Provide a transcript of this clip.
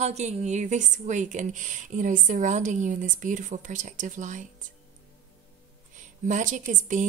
Hugging you this week and, you know, surrounding you in this beautiful protective light. Magic is being